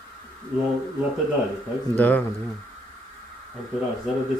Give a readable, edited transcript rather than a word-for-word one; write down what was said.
На педалі, так? Да. Ампераж. Зараз десь.